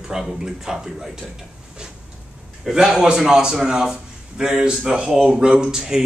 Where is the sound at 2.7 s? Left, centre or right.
Centre.